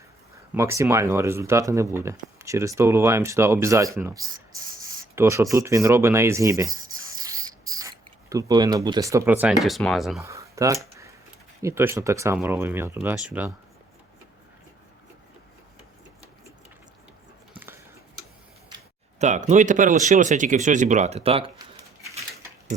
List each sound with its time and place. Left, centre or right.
0.5 s speech: centre
10.2 s speech: centre
19.2 s speech: right